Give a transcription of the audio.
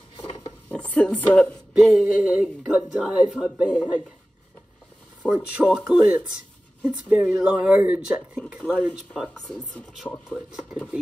This is a big Godiva bag for chocolate. It's very large. I think large boxes of chocolate could be